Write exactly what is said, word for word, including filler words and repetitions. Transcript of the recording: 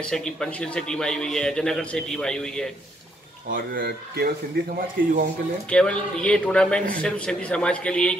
जैसे कि पंचशील से टीम आई हुई है, अजय नगर से टीम आई हुई है। और केवल सिंधी समाज के युवाओं के लिए? केवल ये टूर्नामेंट सिर्फ सिंधी समाज के लिए।